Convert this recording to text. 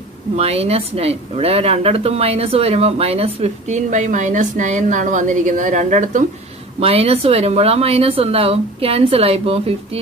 Minus 9. ഇവിടെ രണ്ടിടത്തും minus വരുമ്പോൾ -15 by -9 എന്നാണ് വന്നിരിക്കുന്നത്. രണ്ടിടത്തും മൈനസ് വരുമ്പോൾ ആ മൈനസ് എന്താകും? ക്യാൻസൽ ആയി പോകും. 15.